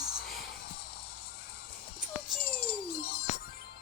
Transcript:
Çok iyi.